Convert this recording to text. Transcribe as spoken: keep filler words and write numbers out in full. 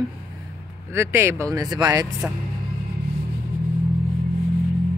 The Table называется.